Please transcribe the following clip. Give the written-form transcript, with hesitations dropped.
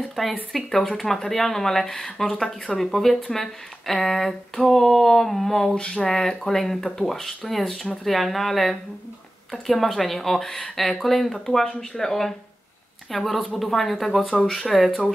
Pytanie stricte o rzecz materialną, ale może takich sobie powiedzmy, to może kolejny tatuaż. To nie jest rzecz materialna, ale takie marzenie o kolejny tatuaż. Myślę o jakby rozbudowaniu tego, co już